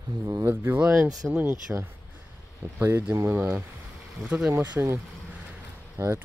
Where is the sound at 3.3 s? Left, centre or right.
Right.